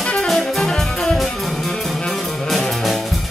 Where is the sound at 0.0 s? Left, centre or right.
Centre.